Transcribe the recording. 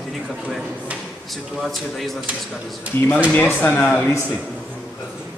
Nikakve situacije da izlazi iz HDZ-a. Ima li mjesta na listi?